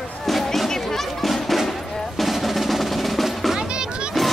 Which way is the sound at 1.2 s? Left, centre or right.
Centre.